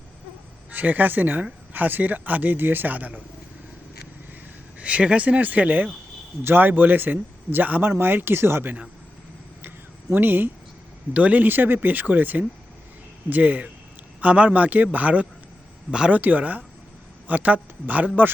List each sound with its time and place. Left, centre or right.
0.7 s a man's voice: right
4.8 s a man's voice: right
9.6 s a sound: right
11.1 s a man's voice: right